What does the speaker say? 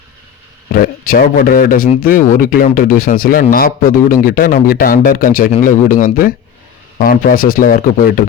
Sevvapet railway station 1 kilometre டிஸ்டன்ஸில் 40 வீடுங்கிட்ட நம்மக்கிட்ட under கன்ஸ்ட்ரக்ஷனில் வீடுங்க வந்து ஆன் ப்ராசஸில் ஒர்க்கு போயிட்டுருக்கு.